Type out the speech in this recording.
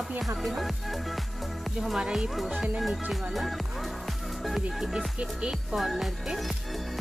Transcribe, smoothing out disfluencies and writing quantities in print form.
अब यहाँ पे हम जो हमारा ये पोर्शन है नीचे वाला, ये देखिए इसके एक कॉर्नर पे।